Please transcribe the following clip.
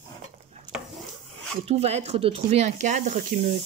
Et tout va être de trouver un cadre qui me